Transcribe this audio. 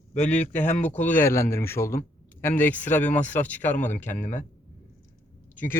Böylelikle hem bu kolu değerlendirmiş oldum, hem de ekstra bir masraf çıkarmadım kendime. Çünkü